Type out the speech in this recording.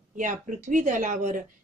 या पृथ्वीतलावर.